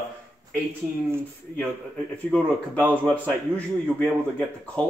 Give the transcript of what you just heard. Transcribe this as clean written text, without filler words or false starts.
18, you know, if you go to a Cabela's website, usually you'll be able to get the